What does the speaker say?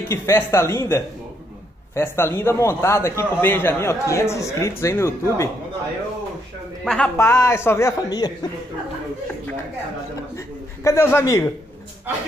Que festa linda! Festa linda montada aqui pro Benjamin, ó, 500 inscritos aí no YouTube. Mas rapaz, só vê a família. Cadê os amigos?